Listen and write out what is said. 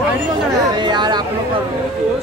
यार आप लोग।